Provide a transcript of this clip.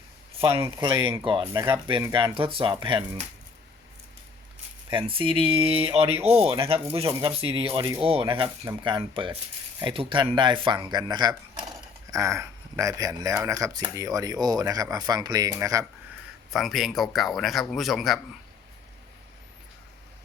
ฟังเพลงก่อนนะครับ เป็นการทดสอบแผ่น CD Audio นะครับคุณผู้ชมครับ CD Audio นะครับทำการเปิดให้ทุกท่านได้ฟังกันนะครับ ได้แผ่นแล้วนะครับ CD Audio นะครับฟังเพลงนะครับ ฟังเพลงเก่าๆนะครับคุณผู้ชมครับ